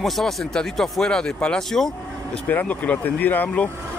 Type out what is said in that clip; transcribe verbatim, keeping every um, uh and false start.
Estaba sentadito afuera de Palacio, esperando que lo atendiera AMLO.